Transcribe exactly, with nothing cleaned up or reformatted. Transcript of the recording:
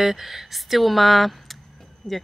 Z tyłu ma, jak